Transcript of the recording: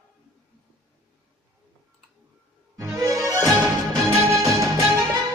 (no speech)